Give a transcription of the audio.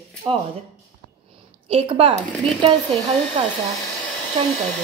और एक बार बीटर से हल्का सा चर्न कर।